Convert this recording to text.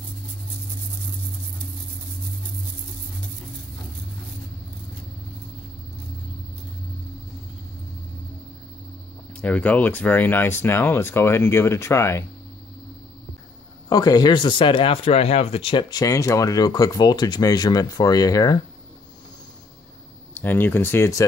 There we go, looks very nice now. Let's go ahead and give it a try. Okay, here's the set after I have the chip change. I want to do a quick voltage measurement for you here. And you can see it's at